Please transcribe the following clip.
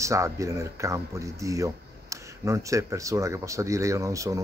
Nel campo di Dio. Non c'è persona che possa dire io non sono